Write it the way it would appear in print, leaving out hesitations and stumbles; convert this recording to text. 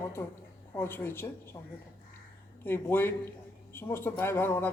মতো খরচ হয়েছে সঙ্গে। তো এই বইয়ের সমস্ত ব্যয়ভার ওরা।